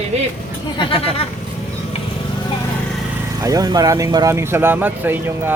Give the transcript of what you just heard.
Ayun, maraming maraming salamat sa inyong